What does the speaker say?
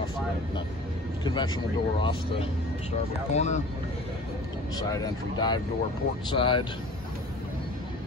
Conventional door off the starboard corner. Side entry dive door port side.